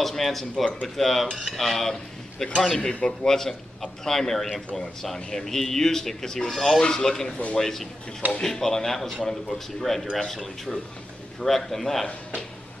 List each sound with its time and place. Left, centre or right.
0.0 s a man's voice: centre
2.8 s a man's voice: left
3.3 s speech: centre